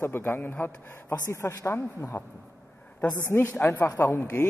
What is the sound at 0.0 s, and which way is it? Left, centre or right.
A man's voice, left.